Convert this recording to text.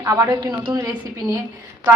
আবারও একটি নতুন রেসিপি নিয়ে। তো।